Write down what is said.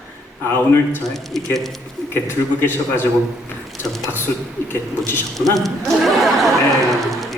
아, 오늘 저 이렇게 들고 계셔가지고 저 박수 이렇게 못 치셨구나. 네.